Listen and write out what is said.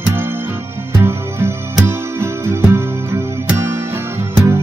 (no speech)